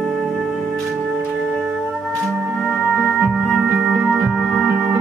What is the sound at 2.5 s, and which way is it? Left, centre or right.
Music, centre.